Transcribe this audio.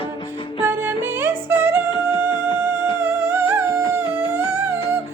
పరమేశ్వర.